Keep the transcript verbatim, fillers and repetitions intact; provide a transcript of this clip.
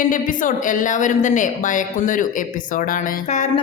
Episode എല്ലാവരും തന്നെ ഭയക്കുന്നൊരു എപ്പിസോഡാണ്. കാരണം.